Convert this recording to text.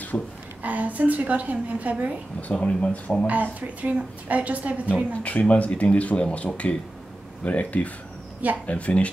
Food? Since we got him in February. So how many months? 4 months? 3 months. Just over 3 months. 3 months eating this food and was okay. Very active. Yeah. And finished.